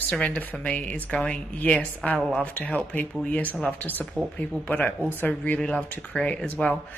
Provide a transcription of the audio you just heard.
Surrender for me is going, yes, I love to help people. Yes, I love to support people, but I also really love to create as well.